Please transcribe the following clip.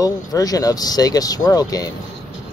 Version of Sega Swirl game.